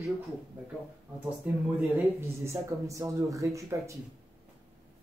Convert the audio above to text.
Je cours, d'accord? Intensité modérée, visez ça comme une séance de récup active.